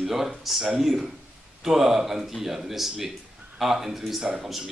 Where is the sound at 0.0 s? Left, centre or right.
Centre.